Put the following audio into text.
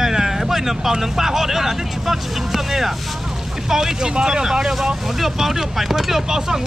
来来，买两包200块就好啦，这一包一斤装的啦，一包一斤装啦。六包六包。哦，六包600块，六包算。